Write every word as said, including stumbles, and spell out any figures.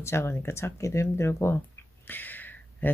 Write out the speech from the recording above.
작으니까 찾기도 힘들고.